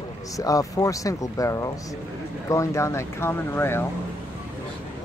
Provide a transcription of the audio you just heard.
Four single barrels going down that common rail.